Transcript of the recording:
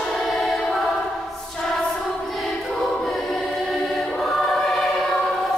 Z czasu, gdy tu była.